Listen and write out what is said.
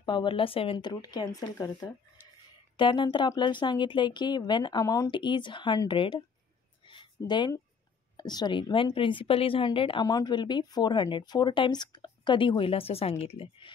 पॉवरला seventh route cancel करतं. त्यानंतर आपल्याला सांगितलं आहे की when amount is 100, then, sorry, when principal is 100, amount will be 400. Four times कधी होईल असं सांगितलं आहे.